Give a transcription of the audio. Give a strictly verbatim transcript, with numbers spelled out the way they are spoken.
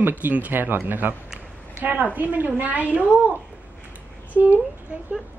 มากินแครอทนะครับ แครอทที่มันอยู่ในลูก ชิ้น